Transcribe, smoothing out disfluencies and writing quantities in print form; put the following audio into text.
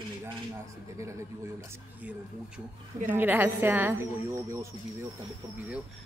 Ganas, de veras les digo yo, las quiero mucho. Gracias. Les digo yo, veo sus videos, tal vez por video.